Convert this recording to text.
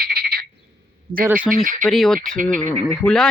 Зараз у них період гуляння.